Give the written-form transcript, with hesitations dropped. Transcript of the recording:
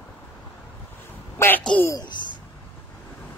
Kpekus.